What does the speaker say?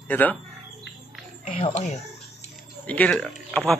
Ya toh? Oh ya. Iki apa?